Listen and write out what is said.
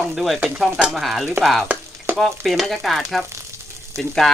องด้วยเป็นช่องตามอาหารหรือเปล่า ก็เปลี่ยนบรรยากาศครับ เป็นการ